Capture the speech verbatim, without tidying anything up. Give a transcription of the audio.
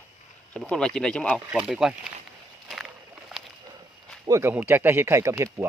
ใครเป็นคนว่ากินได้จังมาเอาความไปก่อน โอ้ยก็หูจักแต่เห็ดไข่กับเห็ดปวก